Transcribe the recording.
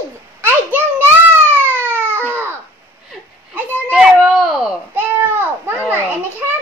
I don't know. I don't know. Sparrow. Sparrow, Mama, and the